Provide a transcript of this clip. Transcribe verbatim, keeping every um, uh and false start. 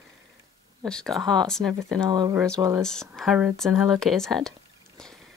She's got hearts and everything all over, as well as Harrods and Hello Kitty's head.